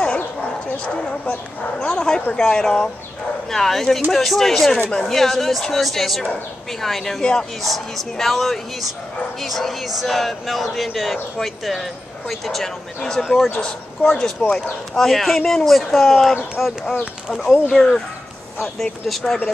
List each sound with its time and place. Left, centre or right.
0.8 s speech: left; by 7.2 s centre
7.2 s speech: centre
7.6 s speech: centre
14.4 s speech: centre
15.0 s speech: centre
17.6 s speech: centre